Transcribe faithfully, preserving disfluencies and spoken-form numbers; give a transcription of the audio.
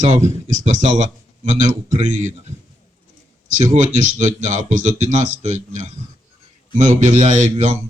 І спасала мене Україна. З сьогоднішнього дня або з одинадцятого дня ми об'являємо вам.